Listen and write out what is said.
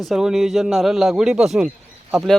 सर्व नियोजन नारळ लागवडीपासून आपल्या.